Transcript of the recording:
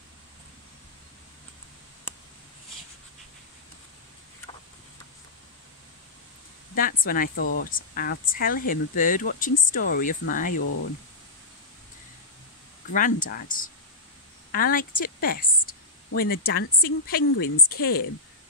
That's when I thought, I'll tell him a birdwatching story of my own. Grandad, I liked it best when the dancing penguins came.